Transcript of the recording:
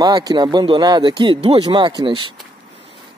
Máquina abandonada aqui, duas máquinas.